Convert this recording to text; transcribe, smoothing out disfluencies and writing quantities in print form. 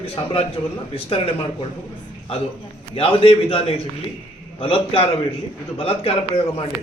ಸಾಮ್ರಾಜ್ಯವನ್ನು ವಿಸ್ತರಣೆ ಮಾಡಿಕೊಂಡು ಅದು ಯಾವುದೇ ವಿಧಾನ ಇರಲಿ, ಬಲಾತ್ಕಾರವಿರಲಿ, ಇದು ಬಲಾತ್ಕಾರ ಪ್ರಯೋಗ ಮಾಡಲಿಲ್ಲ.